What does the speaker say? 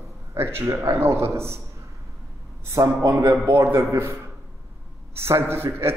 Actually, I know that it's some on the border with scientific